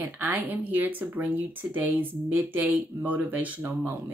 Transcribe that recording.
And I am here to bring you today's midday motivational moment.